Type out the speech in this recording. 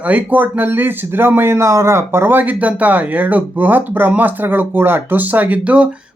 ಹೈಕೋರ್ಟ್ನಲ್ಲಿ ಸಿದ್ದರಾಮಯ್ಯನವರ ಪರವಾಗಿದ್ದಂಥ ಎರಡು ಬೃಹತ್ ಬ್ರಹ್ಮಾಸ್ತ್ರಗಳು ಕೂಡ ಟುಸ್ಸಾಗಿದ್ದು.